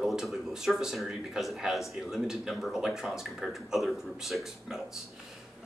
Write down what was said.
Relatively low surface energy because it has a limited number of electrons compared to other group 6 metals.